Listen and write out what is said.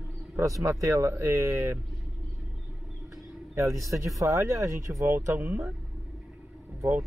Próxima tela é a lista de falha. A gente volta uma, volta.